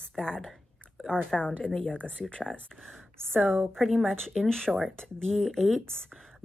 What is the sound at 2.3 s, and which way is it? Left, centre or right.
Speech, left.